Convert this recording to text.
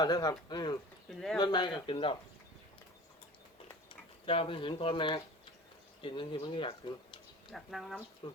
เด้อครับ กินแล้ว แม่ก็กินดอก เจ้าเพิ่นเห็นพ่อแม่กินจังซี่เพิ่นก็อยากกิน อยากนั่งน้ำ